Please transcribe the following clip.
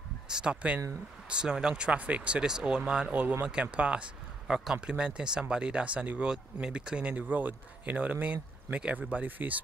Stopping, slowing down traffic so this old man, old woman can pass, or complimenting somebody that's on the road, maybe cleaning the road, you know what I mean? Make everybody feel.